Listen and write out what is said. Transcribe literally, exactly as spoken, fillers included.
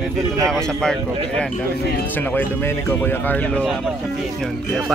Nandito na ako sa parko. Ayan, dami nandito sina Kuya Domenico, Kuya Carlo, yun, Kuya.